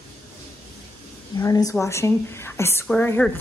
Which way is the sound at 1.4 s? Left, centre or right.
Left.